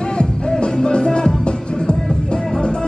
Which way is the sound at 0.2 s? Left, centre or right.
Left.